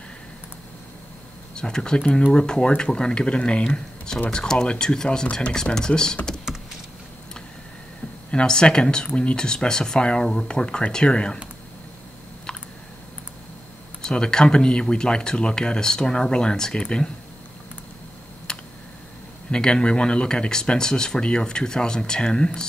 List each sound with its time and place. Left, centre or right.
1.5 s speech: centre
8.3 s speech: centre
14.0 s speech: centre
18.5 s a sound: centre
19.5 s speech: centre